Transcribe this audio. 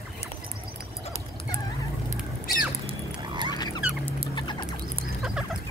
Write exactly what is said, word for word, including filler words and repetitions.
(no speech)